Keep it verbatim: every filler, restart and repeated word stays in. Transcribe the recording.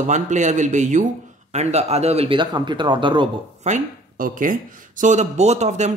One player will be you and the other will be the computer or the robo. Fine. Okay. So the both of them